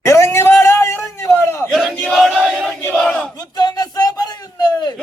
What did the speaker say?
ഇറങ്ങി വാടാ, ഇറങ്ങി വാടാ, ഇറങ്ങി വാടാ, ഇറങ്ങി വാടാ. യൂത്ത് കോൺഗ്രസ് പറയുന്നേ.